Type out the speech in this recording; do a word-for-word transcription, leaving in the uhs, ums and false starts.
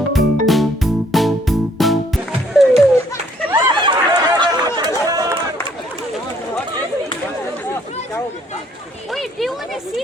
Wait, do you want to see?